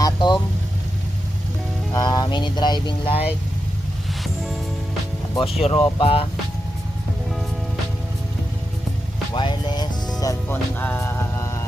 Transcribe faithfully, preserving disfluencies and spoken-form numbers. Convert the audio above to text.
Atom, ah, mini driving light, Bosch Europa, wireless, cellphone ah,